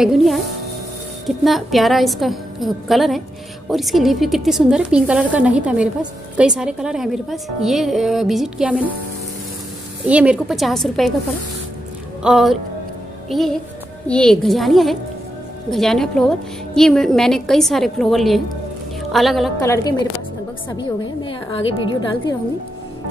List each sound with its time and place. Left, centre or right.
0.0 s a woman's voice: centre
10.0 s a woman's voice: centre
12.2 s a woman's voice: centre
19.6 s a woman's voice: centre